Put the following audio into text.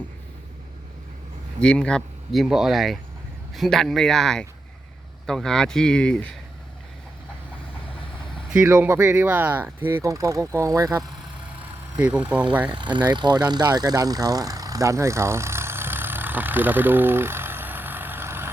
ยิ้มครับ ยิ้มเพราะอะไร ดันไม่ได้ ต้องหาที่ลงประเภทที่ว่า เทกองกองกองกองไว้ครับ เทกองกองไว้ อันไหนพอดันได้ก็ดันเขาอะดันให้เขา อ่ะเดี๋ยวเราไปดู